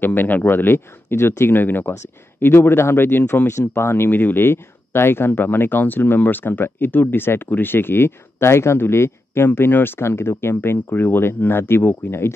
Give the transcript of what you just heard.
Campaign khan kura tu hoile etu thik nohoi koina koa ase. Etu opor te tahan para etu information pa nimite hoile tai khan para, mane council members khan para etu decide kurise ki tai khan tu hoile campaigners khan ke tu campaign kuribole nadibo koina. Etu.